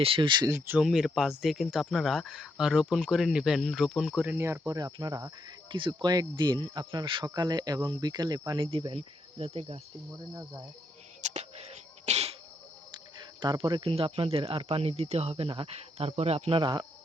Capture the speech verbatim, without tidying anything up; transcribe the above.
সেই জমির পাশ দিয়ে কিন্তু আপনারা রোপণ করে নেবেন। রোপণ করে নেওয়ার পরে আপনারা কিছু কয়েকদিন আপনারা সকালে এবং বিকালে পানি দিবেন, যাতে গাছটি মরে না যায়। তারপরে কিন্তু আপনাদের আর পানি দিতে হবে না। তারপরে আপনারা।